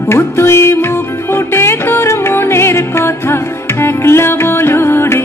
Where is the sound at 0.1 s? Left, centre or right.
Left.